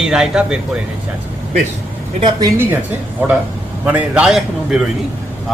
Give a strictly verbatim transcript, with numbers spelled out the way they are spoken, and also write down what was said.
এই রায়টা বের করে এনেছে আজকে। বেশ, এটা পেন্ডিং আছে অর্ডার, মানে রায় এখনো বেরোয়নি।